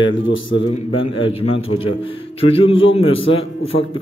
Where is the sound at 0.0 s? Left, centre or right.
Left.